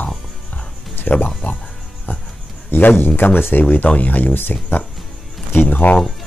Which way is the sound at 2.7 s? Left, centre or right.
Left.